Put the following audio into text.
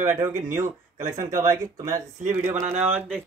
बैठे हो कि न्यू कलेक्शन कब आएगी, तो मैं इसलिए वीडियो बनाने वाला।